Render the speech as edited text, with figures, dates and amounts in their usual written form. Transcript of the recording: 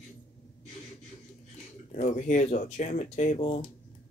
And over here is our enchantment table.